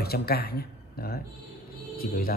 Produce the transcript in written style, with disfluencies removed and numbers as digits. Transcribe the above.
700k nhé. Đấy, chỉ với giá.